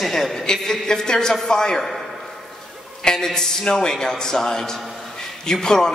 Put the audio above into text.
To him, if there's a fire and it's snowing outside, you put on